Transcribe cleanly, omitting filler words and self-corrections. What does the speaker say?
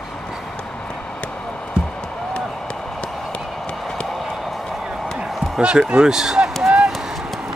That's it, boys.